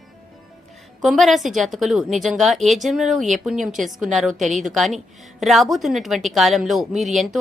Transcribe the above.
కుంభరాశి జాతకులు నిజంగా ఏ జన్మలో ఏ పుణ్యం చేసుకున్నారో తెలియదు, కానీ రాబోతున్నటువంటి కాలంలో మీరు ఎంతో